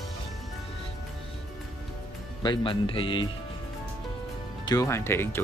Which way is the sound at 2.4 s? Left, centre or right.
Centre.